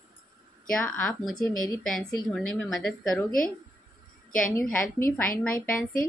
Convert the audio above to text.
क्या आप मुझे मेरी पेंसिल ढूंढने में मदद करोगे? Can you help me find my pencil?